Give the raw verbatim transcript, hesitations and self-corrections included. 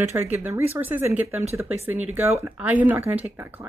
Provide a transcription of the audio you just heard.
Try to give them resources and get them to the place they need to go, and I am not gonna take that client.